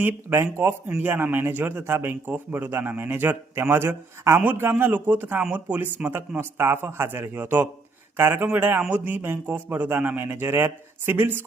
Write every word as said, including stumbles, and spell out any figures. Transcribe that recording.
Bank of ઇન્ડિયાના manager તથા bank of બરોડાના manager તેમજ આમોદ ગામના લોકો તથા આમોદ પોલીસ મથકનો સ્ટાફ હાજર રહ્યો હતો. કાર્યક્રમ વેળાએ આમોદની બેંક ઓફ બરોડાના મેનેજરે સિબિલ.